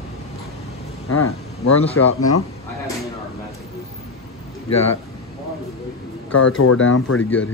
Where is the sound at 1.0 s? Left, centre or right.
Left.